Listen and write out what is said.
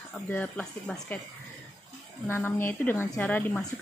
of the plastic basket. Menanamnya itu dengan cara dimasukkan.